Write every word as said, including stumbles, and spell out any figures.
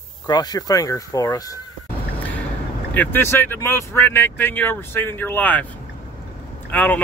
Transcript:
Cross your fingers for us. If this ain't the most redneck thing you ever seen in your life, I don't know.